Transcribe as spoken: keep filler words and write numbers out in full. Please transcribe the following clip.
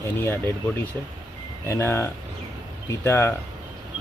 એની આ dead body છે. એના પિતા.